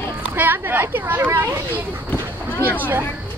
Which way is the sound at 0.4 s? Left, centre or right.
Right.